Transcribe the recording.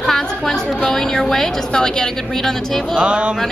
Consequence were going your way? Just felt like you had a good read on the table?